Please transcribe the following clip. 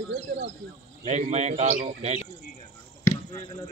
Lake Mayank आगो।